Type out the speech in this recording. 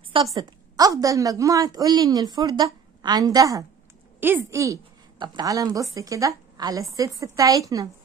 Subset. أفضل مجموعة تقول لي ان ال four ده عندها is إيه؟ طب تعالى نبص كده على ال sets بتاعتنا.